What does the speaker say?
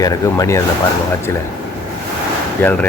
இருக்குது. மணி அதில் பாருங்கள், வாட்சில் 7:30.